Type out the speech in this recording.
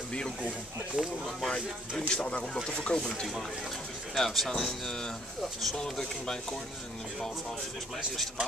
Een wereldgoal van Poupon, maar jullie staan daar om dat te voorkomen natuurlijk. Ja, we staan in zonnedekking bij een corner en de bal valt volgens mij eerste paal.